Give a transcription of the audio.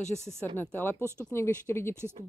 Že si sednete, ale postupně, když ti lidi přistupují.